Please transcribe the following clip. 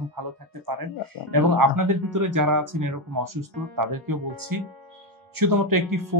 ভালো থাকতে পারেন। এবং আপনাদের ভিতরে যারা আছেন এরকম অসুস্থ, তাদেরকেও বলছি শুধুমাত্র একটি ফোন।